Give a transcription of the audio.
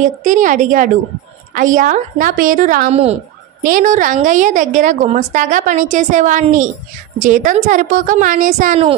వ్యక్తిని అడిగాడు. అయ్యా, నా పేరు రాము. నేను రంగయ్య దగ్గర గుమస్తాగా పనిచేసేవాణ్ణి. జీతం సరిపోక మానేశాను.